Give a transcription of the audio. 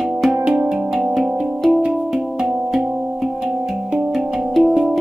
(no speech)